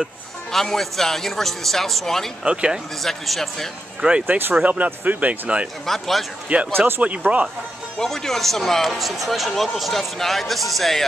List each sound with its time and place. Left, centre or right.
0.5 s speech: centre
2.4 s speech: centre
3.0 s speech: centre
4.3 s speech: right
5.9 s speech: centre
6.5 s speech: right
8.0 s speech: centre